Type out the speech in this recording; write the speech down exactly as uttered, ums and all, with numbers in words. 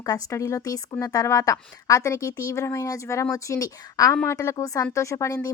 కస్టడీలో తీసుకున్న తర్వాత అతనికి తీవ్రమైన జ్వరం వచ్చింది. ఆ మాటలకు సంతోషపడింది.